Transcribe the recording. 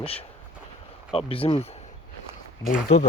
Ha bizim burada da.